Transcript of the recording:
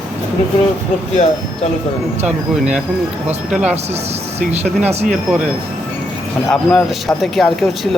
কোনো কোনো প্রক্রিয়া চালু করেন? চালু করিনি, এখন হসপিটালে আসছি, চিকিৎসাধীন আছি। এরপরে মানে আপনার সাথে কি আর কেউ ছিল?